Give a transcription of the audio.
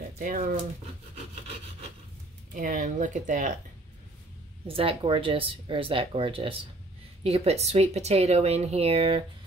That down. And look at that. Is that gorgeous or is that gorgeous? You could put sweet potato in here.